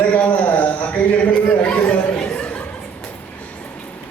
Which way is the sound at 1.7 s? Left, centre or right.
Left.